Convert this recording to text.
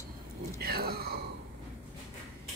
No.